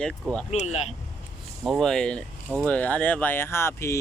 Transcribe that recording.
เยอะกว่า รุ่นอะไร หัวเว่ยหัวเว่ยอะไรไว 5P.